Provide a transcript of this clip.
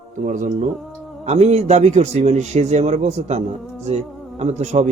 তোমার জন্য। আমি দাবি করছি, মানে সে যে আমার বলছে তা না, যে আমি তো সবই।